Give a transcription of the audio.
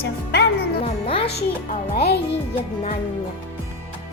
Впевнено на нашій алеї єднання.